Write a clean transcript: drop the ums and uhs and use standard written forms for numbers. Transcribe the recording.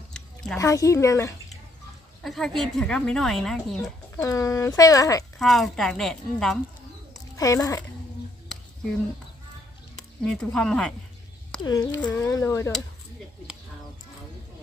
ทาครีมยังนะ ถ้าครีมเถียก็ไม่หน่อยนะครีม เออใส่มาให้ ข้าวจากแดดมันด ให้มาให้ ครีมมีตุความให้ อืมโดยโดย